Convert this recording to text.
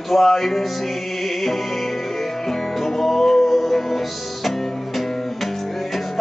Tu aire, sin tu voz.